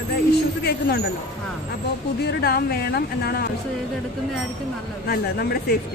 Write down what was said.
Issues കേൾക്കുന്നുണ്ടല്ലോ. അപ്പോൾ പുതിയൊരു ഡാം വേണം എന്നാണ് ചെയ്തെടുക്കുന്നതായിരിക്കും നല്ലത്. നല്ലത്, നമ്മുടെ സേഫ്റ്റി.